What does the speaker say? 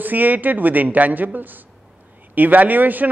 Associated with intangibles, evaluation.